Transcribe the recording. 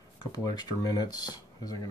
A couple extra minutes isn't going